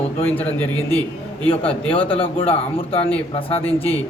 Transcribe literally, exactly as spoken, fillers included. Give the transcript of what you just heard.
ఉద్భవించడం జరిగింది. ఈ యొక్క దేవతలకు కూడా అమృతాన్ని ప్రసాదించి.